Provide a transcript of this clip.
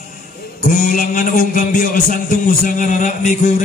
Kulangngan ungkambio' santung sangarara'mi kure.